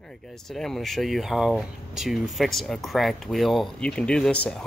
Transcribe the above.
Alright guys, today I'm going to show you how to fix a cracked wheel. You can do this at